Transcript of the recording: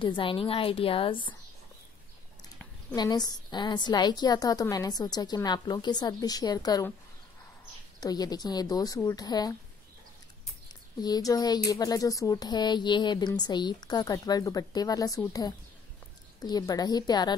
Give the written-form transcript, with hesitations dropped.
Designing ideas. मैंने सिलाई किया था तो मैंने सोचा कि मैं आप लोगों के साथ भी शेयर करूं। तो ये देखें, ये दो सूट है। ये जो है, ये वाला जो सूट है ये है बिन सईद का कटवर्क दुपट्टे वाला सूट है। तो ये बड़ा ही प्यारा।